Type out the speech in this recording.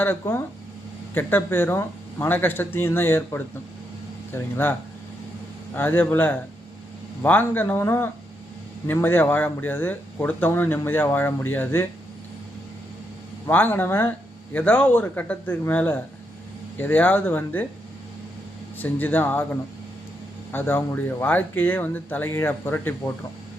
எல்லாருக்கும் கெட்ட பேரும் மன கஷ்டத்தையும் தான் ஏற்படுத்தும். சரிங்களா? அதே போல் வாங்கினவனும் நிம்மதியாக வாழ முடியாது, கொடுத்தவனும் நிம்மதியாக வாழ முடியாது. வாங்கினவன் ஏதோ ஒரு கட்டத்துக்கு மேலே எதையாவது வந்து செஞ்சு தான் ஆகணும். அது அவங்களுடைய வாழ்க்கையே வந்து தலைகீழாக புரட்டி போட்டுரும்.